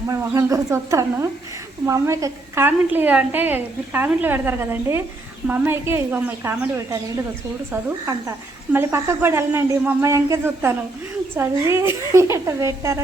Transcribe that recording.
అమ్మాయి మొహం కూడా చూస్తాను. మా అమ్మాయికి కామెంట్లు అంటే మీరు కామెంట్లు పెడతారు కదండి, మా అమ్మాయికి ఇగో అమ్మాయి కామెంట్ పెట్టారు ఏంటిదో చూడు చదువు అంట. మళ్ళీ పక్కకు కూడా వెళ్ళనండి, మా అమ్మాయి అంకే చూస్తాను, చదివి ఎట్ట పెట్టారో.